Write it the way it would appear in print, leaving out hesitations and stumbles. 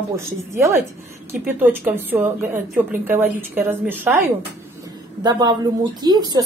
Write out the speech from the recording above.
Больше сделать. Кипяточком все тепленькой водичкой размешаю. Добавлю муки, все.